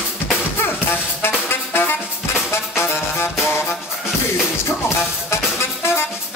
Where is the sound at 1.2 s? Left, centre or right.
Left.